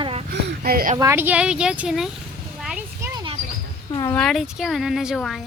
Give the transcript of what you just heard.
વાડી આવી ગયા છે નહીં? વાડી જ કહેવાય ને આપણે તો. હા, વાડી જ કહેવાય ને. અને જો અહીંયા.